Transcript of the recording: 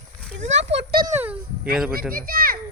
ഇതാ പൊട്ടുന്നു. ഏത് പെട്ടെന്ന്?